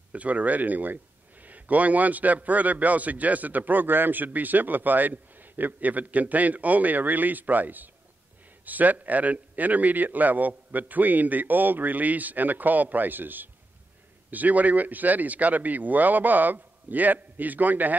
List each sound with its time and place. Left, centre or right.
0.1 s speech: right